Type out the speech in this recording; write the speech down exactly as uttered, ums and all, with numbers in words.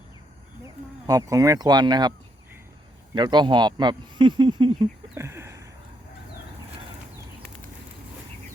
เยอะมาก หอบของแม่ควานนะครับ เดี๋ยวก็หอบแบบ